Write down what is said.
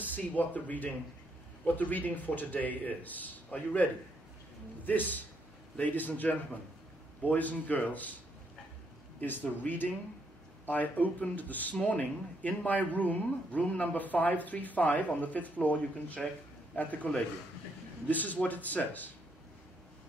See what the reading for today is. Are you ready? This, ladies and gentlemen, boys and girls, is the reading I opened this morning in my room, room number 535 on the fifth floor, you can check at the Collegium. This is what it says.